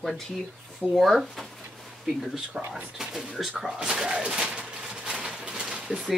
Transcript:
24. Fingers crossed. Fingers crossed, guys. This